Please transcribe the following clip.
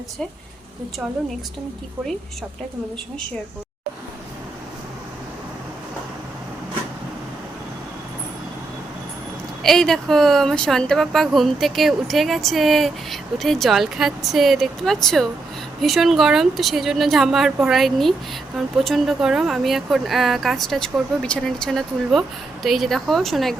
আছে। তো চলো নেক্সট আমি কী করি সবটাই তোমাদের সঙ্গে শেয়ার করব। এই দেখো আমার সন্তা বাবা ঘুম থেকে উঠে গেছে, উঠে জল খাচ্ছে, দেখতে পাচ্ছ? ভীষণ গরম, তো সেই জন্য জামা আর পরাইনি, কারণ প্রচণ্ড গরম। আমি এখন কাজ টাজ করবো, বিছানা টিছানা তুলবো। তো এই যে দেখো সোনা।